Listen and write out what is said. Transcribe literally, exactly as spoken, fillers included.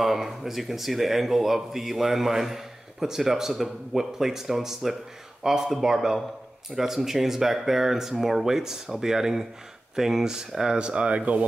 Um, as you can see, the angle of the landmine puts it up so the plates don't slip off the barbell. I got some chains back there and some more weights. I'll be adding things as I go